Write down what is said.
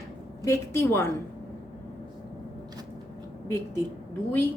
ব্যক্তি 1, ব্যক্তি 2।